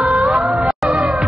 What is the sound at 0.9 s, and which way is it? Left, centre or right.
Music, centre.